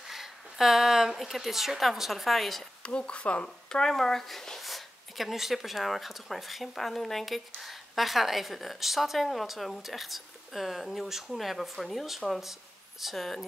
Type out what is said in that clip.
Ik heb dit shirt aan van Stradivarius, broek van Primark. Ik heb nu slippers aan, maar ik ga toch maar even gimp aandoen, denk ik. Wij gaan even de stad in, want we moeten echt nieuwe schoenen hebben voor Niels. Want